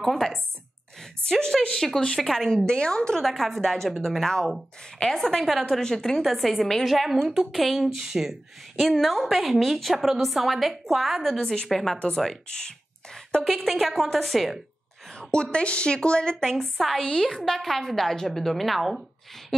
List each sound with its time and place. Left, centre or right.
0.0 s a woman's voice: centre
3.2 s a woman's voice: centre
8.7 s a woman's voice: centre
11.3 s a woman's voice: centre
12.4 s a sound: centre
13.5 s a woman's voice: centre
15.1 s a woman's voice: centre
16.7 s a woman's voice: centre